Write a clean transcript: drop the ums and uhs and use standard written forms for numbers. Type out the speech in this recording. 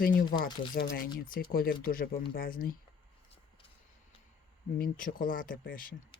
Синювато-зелені. Цей колір дуже бомбезний. Mint chocolate пише.